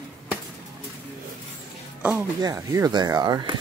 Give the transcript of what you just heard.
Oh yeah, here they are.